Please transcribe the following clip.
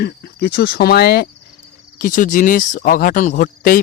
কিছু সময়ে কিছু জিনিস অঘটন ঘটতেই।